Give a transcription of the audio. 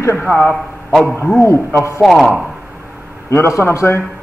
Can have a group, a farm. You understand what I'm saying?